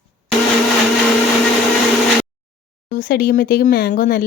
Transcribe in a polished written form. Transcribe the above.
juice അടിക്കുമ്പോഴത്തേക്കും mango നല്ല